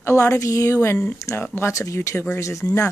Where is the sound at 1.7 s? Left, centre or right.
Left.